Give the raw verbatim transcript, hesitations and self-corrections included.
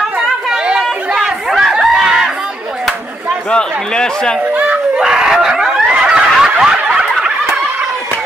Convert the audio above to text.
Ka ngilasang.